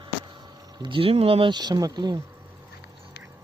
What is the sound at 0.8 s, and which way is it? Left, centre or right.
Speech, right.